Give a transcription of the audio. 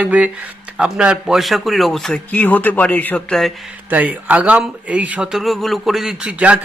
থাকবে আপনার পয়সা কড়ির অবস্থা কি হতে পারে এই সপ্তাহে। তাই আগাম এই সতর্কগুলো করে দিচ্ছি। যা।